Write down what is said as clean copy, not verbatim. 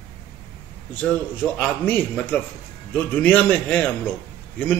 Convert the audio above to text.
जो आदमी, मतलब जो दुनिया में है हम लोग, ह्यूमन।